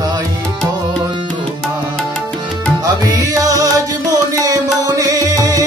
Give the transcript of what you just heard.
পথ তোমার। ভাবি আজ মনে মনে।